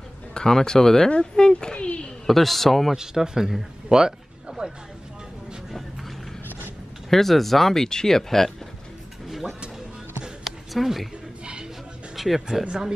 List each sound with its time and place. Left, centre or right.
0.3 s speech: centre
2.2 s a man's voice: centre
2.9 s speech: centre
7.1 s speech: centre
10.4 s a sound: centre
12.2 s speech: centre
12.6 s speech: centre